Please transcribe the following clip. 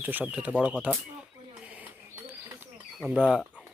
হচ্ছে সবচেয়ে বড় কথা। আমরা।